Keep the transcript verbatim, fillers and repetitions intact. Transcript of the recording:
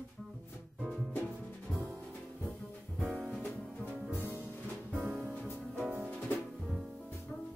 (no speech)